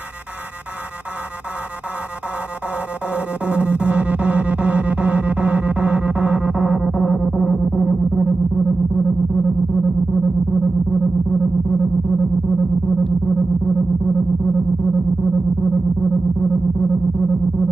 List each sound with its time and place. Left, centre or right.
2.7 s music: right